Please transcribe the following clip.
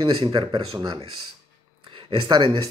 Interpersonales. Estar en